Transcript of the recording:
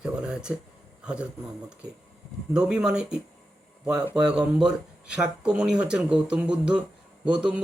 বলা হয়েছে হযরত মুহাম্মদকে। নবী মানে পয়গম্বর। শাক্যমুনি হচ্ছেন গৌতম বুদ্ধ। গৌতম।